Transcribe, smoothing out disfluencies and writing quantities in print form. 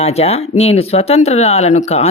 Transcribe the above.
రాజా, నేను స్వతంత్రురాలను కాను.